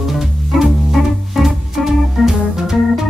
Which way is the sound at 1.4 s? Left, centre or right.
Centre.